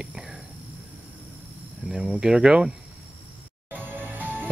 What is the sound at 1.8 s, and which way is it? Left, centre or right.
Speech, centre.